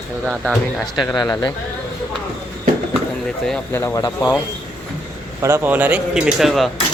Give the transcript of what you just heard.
हे बघा, आता आम्ही नाश्ता करायला आलो आहे. प्रथम देतोय आपल्याला वडापाव. वडापाव ना रे की मिसळपाव?